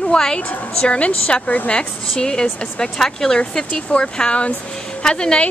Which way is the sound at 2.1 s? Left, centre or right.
Centre.